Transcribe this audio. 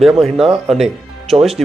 2 મહિના અને 24.